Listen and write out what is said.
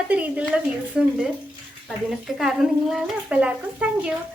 രീതിയിലുള്ള വ്യൂസും ഉണ്ട്. അപ്പം അതിനൊക്കെ കാരണം നിങ്ങളാണ്. അപ്പോൾ എല്ലാവർക്കും thank you.